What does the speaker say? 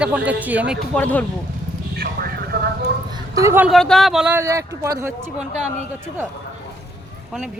Phone করছি, আমি একটু পরে ধরবো। তুমি ফোন করো তো, বলো যে একটু পরে ধরছি ফোনটা, আমি করছি তো ফোনে।